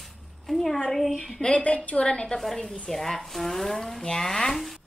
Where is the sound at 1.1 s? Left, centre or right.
Left.